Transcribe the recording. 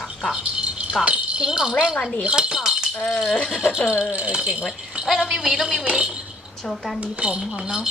เกาะเกาะทิ้งของเล่นก่อนดีค่อยเกาะเออ เก่งเว้ยเอ้ยเรามีหวีเรามีหวีโชว์การหวีผมของน้อง